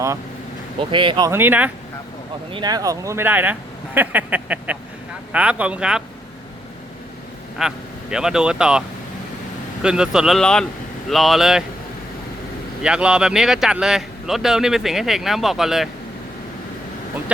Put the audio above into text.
อ๋อ โอเค ออกทางนี้นะ ครับผม ออกทางนี้นะ ออกทางนู้นไม่ได้นะ ครับ ขอบคุณครับ อ่ะ เดี๋ยวมาดูกันต่อ ขึ้นสดๆร้อนๆ รอเลย อยากรอแบบนี้ก็จัดเลย รถเดิมนี่เป็นสิ่งให้เทคนะบอกก่อนเลย ผม